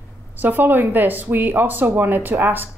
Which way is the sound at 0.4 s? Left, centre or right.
Right.